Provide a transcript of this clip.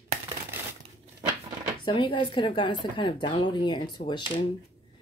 Some of you guys could have gotten some kind of download in your intuition.